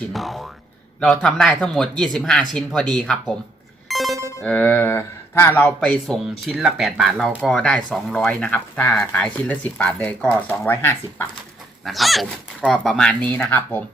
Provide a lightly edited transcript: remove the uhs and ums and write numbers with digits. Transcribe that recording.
ชิ้น เราทำได้ทั้งหมด 25 ชิ้นพอดีครับผม ถ้าเราไปส่งชิ้นละ 8 บาทเราก็ได้ 200 นะครับ ถ้าขายชิ้นละ 10 บาทเลยก็ 250 บาทนะครับผม ก็ประมาณนี้นะครับผม